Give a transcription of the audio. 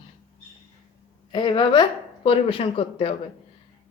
এইভাবে পরিবেশন করতে হবে।